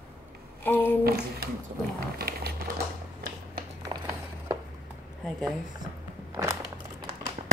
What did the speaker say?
And yeah. Hi guys.